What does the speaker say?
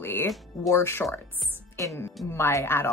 Wore shorts in my adult